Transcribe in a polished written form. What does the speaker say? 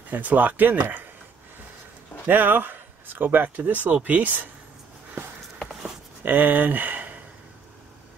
And it's locked in there. Now, let's go back to this little piece and